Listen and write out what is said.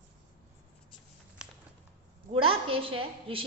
Gudakesh.